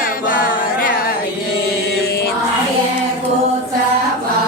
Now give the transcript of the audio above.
வாராகி. மாய.